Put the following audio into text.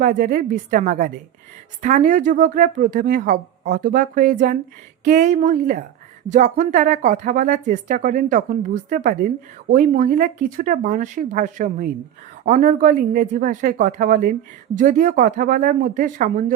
বাজারের বিশ্রামাগারে। স্থানীয় যুবকরা প্রথমে হতবাক হয়ে যান, কে এই মহিলা? যখন তারা কথা বলার চেষ্টা করেন তখন বুঝতে পারেন ওই মহিলা কিছুটা মানসিক ভারসাম্যহীন। অনর্গল ইংরেজি ভাষায় কথা বলেন, যদিও কথা বলার মধ্যে সামঞ্জস্য।